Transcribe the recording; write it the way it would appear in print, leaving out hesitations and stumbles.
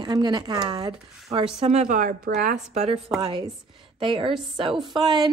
I'm gonna add are some of our brass butterflies. They are so fun.